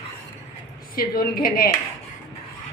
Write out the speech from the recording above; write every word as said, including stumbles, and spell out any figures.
शिजवून घेणे.